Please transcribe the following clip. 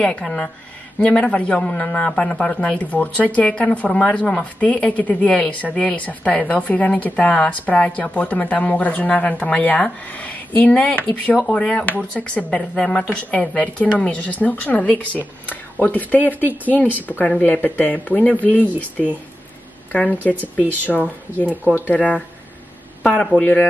Έκανα; Μια μέρα βαριόμουν να πάω να πάρω την άλλη τη βούρτσα και έκανα φορμάρισμα με αυτή και τη διέλυσα. Διέλυσα αυτά εδώ, φύγανε και τα σπράκια, οπότε μετά μου γρατζουνάγανε τα μαλλιά. Είναι η πιο ωραία βούρτσα ξεμπερδέματος ever και νομίζω, σας την έχω ξαναδείξει, ότι φταίει αυτή η κίνηση που κάνει, βλέπετε, που είναι βλήγιστη. Κάνει και έτσι πίσω γενικότερα. Πάρα πολύ ωραία.